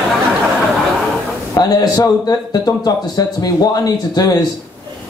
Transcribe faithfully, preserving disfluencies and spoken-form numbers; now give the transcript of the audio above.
And uh, so the, the dump doctor said to me, what I need to do is